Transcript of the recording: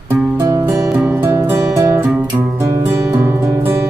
(no speech)